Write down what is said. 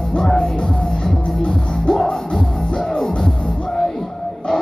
3, 1, 2, 3.